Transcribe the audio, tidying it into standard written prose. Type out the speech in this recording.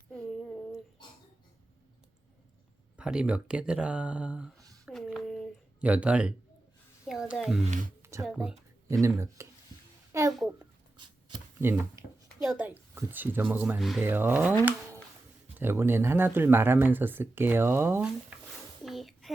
팔이 몇 개더라? 여덟. 여덟. 자꾸. 여덟. 얘는 몇 개? 일곱. 얘는? 여덟. 그치, 잊어먹으면 안 돼요. 자, 이번엔 하나 둘 말하면서 쓸게요. 이.